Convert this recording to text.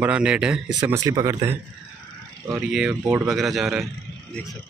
बड़ा नेट है, इससे मछली पकड़ते हैं। और ये बोट वगैरह जा रहा है, देख सकते।